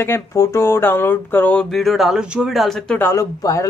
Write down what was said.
Photo download करो, video डालो, जो भी डाल सकते हो डालो, वायरल।